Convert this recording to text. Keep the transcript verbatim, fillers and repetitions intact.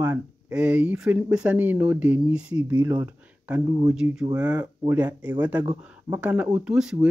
Ee, ife mkpesa niile o dee n'isi Blord ka ndị uwe ojii ji wee kpụrụ ya, ịghọtago, maka na otu o si wee.